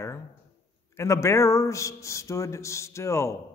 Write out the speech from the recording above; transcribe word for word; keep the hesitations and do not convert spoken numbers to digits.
And the bearers stood still.